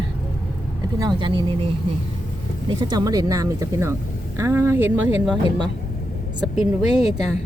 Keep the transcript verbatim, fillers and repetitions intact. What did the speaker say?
แต่พี่น้องจ้านี่นี่นี่นี่ นี่เขาเจ้ามาเล่นน้ำนี่จ้ะพี่น้องอ่าเห็นบ่เห็นบ่เห็นบ่ spillway จ้ะ